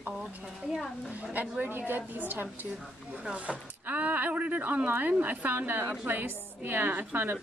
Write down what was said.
Oh, okay. And where do you get these Temptu from? I ordered it online. I found a place. Yeah, I found a